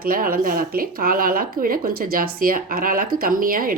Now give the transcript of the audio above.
அளந்த அலாக்கிலே கால் ஆளாக்கு விட கொஞ்சம் ஜாஸ்தியாக, அரை ஆளாக்கு கம்மியாக.